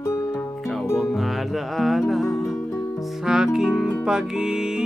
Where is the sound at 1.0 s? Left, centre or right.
Centre.